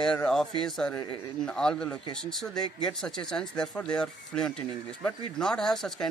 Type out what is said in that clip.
Office or in all the locations, so they get such a chance, therefore they are fluent in English. But we do not have such kind.